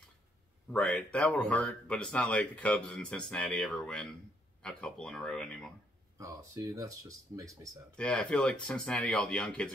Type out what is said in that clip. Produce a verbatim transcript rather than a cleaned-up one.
Right. That would hurt, but it's not like the Cubs in Cincinnati ever win a couple in a row anymore. Oh, see, that's just makes me sad. Yeah, I feel like Cincinnati, all the young kids.